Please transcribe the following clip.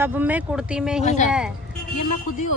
सब में कुर्ती में ही है। ये मैं खुद ही।